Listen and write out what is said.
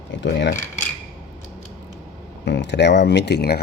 ไอตัวนี้นะ แสดงว่าไม่ถึงนะ